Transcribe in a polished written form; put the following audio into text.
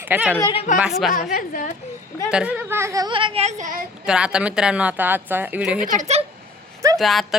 काय चाललं? बस बस बस. तर आता मित्रांनो, आता आजचा व्हिडिओ हे तर आता.